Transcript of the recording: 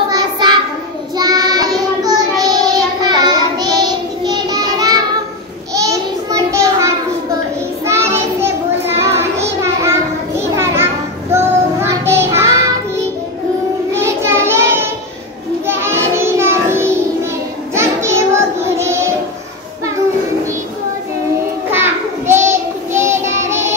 फंसा। जाल को देखा, देख के डरा। एक मोटे हाथी को इशारे से बोला, इधर आ, इधर आ। दो मोटे हाथी घूमने चले, गहरी नदी में जाके वो गिरे। दूसरी को देखा, देख के डरे।